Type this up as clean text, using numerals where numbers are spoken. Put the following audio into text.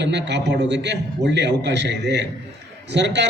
ಕಾಪಾಡೋದಕ್ಕೆ ಒಳ್ಳೆಯ ಅವಕಾಶ ಇದೆ. ಸರ್ಕಾರ.